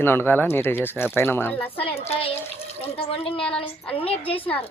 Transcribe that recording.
వండుకోవాలా నీట్గా చేసుకుని పైన మనం అసలు ఎంత ఎంత వండి నేనని అన్నీ చేసినారు.